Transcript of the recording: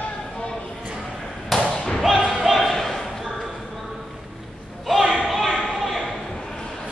Punch it, punch it. Volume, volume, volume.